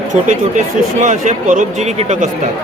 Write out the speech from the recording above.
छोटे छोटे सूक्ष्म असे परोपजीवी कीटक असतात.